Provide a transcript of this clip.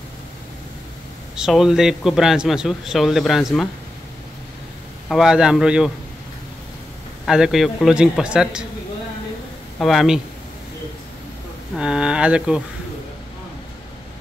सौलदेवको ब्रान्चमा छु, सौलदेव ब्रान्चमा। अब आज हाम्रो यो आजको यो क्लोजिङ पश्चात अब हामी आजको।